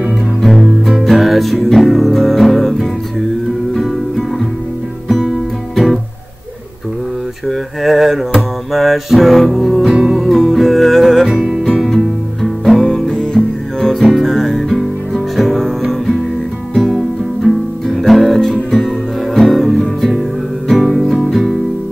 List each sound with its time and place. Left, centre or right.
0.4 s music: centre
5.0 s guitar: centre
7.4 s music: centre
17.4 s music: right
17.8 s music: centre